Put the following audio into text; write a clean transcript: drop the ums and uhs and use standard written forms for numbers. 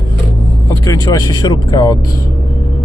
Odkręciła się śrubka od